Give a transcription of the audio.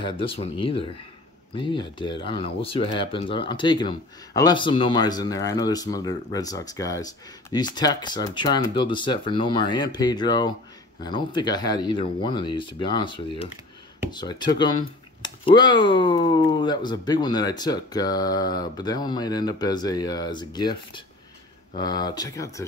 Had this one either. Maybe I did. I don't know. We'll see what happens. I'm taking them. I left some Nomars in there. I know there's some other Red Sox guys. These Techs, I'm trying to build a set for Nomar and Pedro, and I don't think I had either one of these, to be honest with you. So I took them. Whoa! That was a big one that I took. But that one might end up as a gift. Check out the